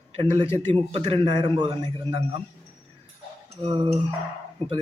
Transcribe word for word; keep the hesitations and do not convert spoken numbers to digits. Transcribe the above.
ரெண்டு லட்சத்தி முப்பத்தி ரெண்டாயிரம் போகுது நினைக்கிறேன் தங்கம். முப்பத்தி.